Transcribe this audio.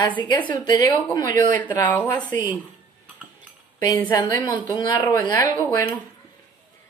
Así que si usted llegó como yo del trabajo así, pensando en montar un arroz en algo, bueno,